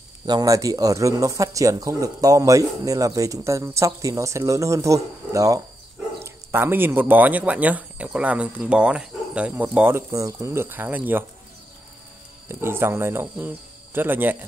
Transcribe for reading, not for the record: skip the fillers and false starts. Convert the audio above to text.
Dòng này thì ở rừng nó phát triển không được to mấy nên là về chúng ta chăm sóc thì nó sẽ lớn hơn thôi. Đó. 80.000 một bó nhé các bạn nhé. Em có làm từng bó này. Đấy, một bó được cũng được khá là nhiều. Tại vì dòng này nó cũng rất là nhẹ.